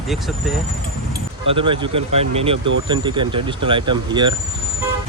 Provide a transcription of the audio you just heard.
देख सकते हैं। Otherwise you can find many of the authentic and traditional item here.